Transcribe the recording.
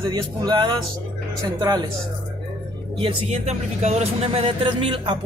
De 10 pulgadas centrales. Y el siguiente amplificador es un MD3000 a.